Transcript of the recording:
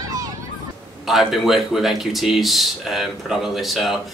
I've been working with NQTs predominantly, so.